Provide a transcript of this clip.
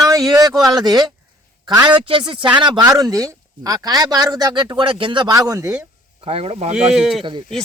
వివేక్ వాళ్ళది కాయ వచ్చేసి చాలా బారుంది. ఆ కాయ బారుకు తగ్గట్టు కూడా గింజ బాగుంది. కాయ కూడా బాగా ఈ